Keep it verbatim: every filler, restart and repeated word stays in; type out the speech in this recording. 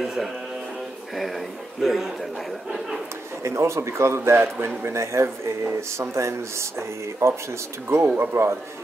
上，呃，乐意的来了。 And also because of that, when, when I have uh, sometimes uh, options to go abroad,